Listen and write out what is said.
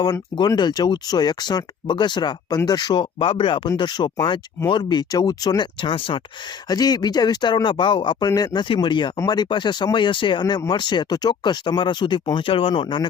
ગોંડલ 1461, બગસરા 1500, બાબરા 1505, મોરબી 1466. હજી બીજા વિસ્તારોના ભાવ આપણને નથી મળ્યા. અમારી પાસે સમય હશે અને મળશે તો ચોક્કસ તમારા સુધી પહોંચાડવાનો નાનકડો.